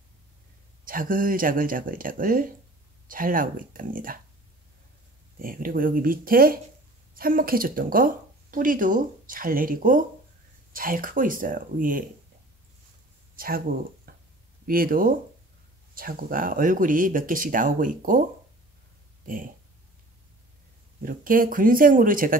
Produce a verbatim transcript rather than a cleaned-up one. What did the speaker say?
자글자글자글자글 잘 나오고 있답니다. 네, 그리고 여기 밑에 삽목해줬던 거 뿌리도 잘 내리고 잘 크고 있어요. 위에 자구, 위에도 자구가 얼굴이 몇 개씩 나오고 있고, 네, 이렇게 군생으로 제가